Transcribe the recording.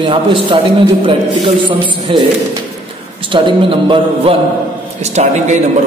यहाँ पे स्टार्टिंग में जो प्रैक्टिकल सम्स है, स्टार्टिंग में नंबर 1, स्टार्टिंग का ही नंबर।